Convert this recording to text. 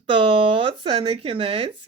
То це не кінець.